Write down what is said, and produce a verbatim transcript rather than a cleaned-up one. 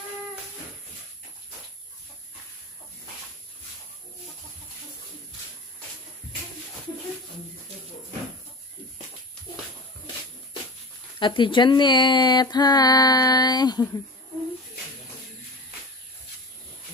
Ate Janet, hi!